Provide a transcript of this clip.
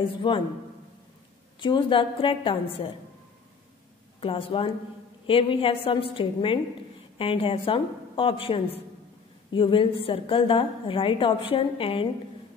1. Choose the correct answer. Class 1. Here we have some statement and have some options. You will circle the right option and